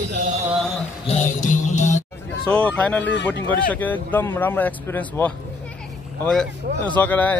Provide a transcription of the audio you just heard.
So finally boating गरिसक्यो, एकदम राम्रो एक्सपिरियन्स भयो। अब सकेर।